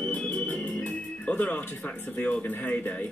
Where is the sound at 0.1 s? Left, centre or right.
Left.